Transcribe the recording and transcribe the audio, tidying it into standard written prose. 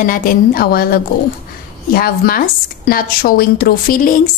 Natin a while ago. You have mask, not showing true feelings.